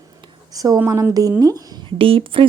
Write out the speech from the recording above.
So మనం దీన్ని deep fridge.